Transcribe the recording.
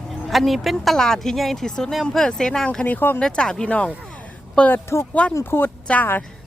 อันนี้เป็นตลาดที่ใหญ่ที่สุดในอำเภอเสนางคณิคมนะจ้าพี่น้อง เปิดทุกวันพุธจ้า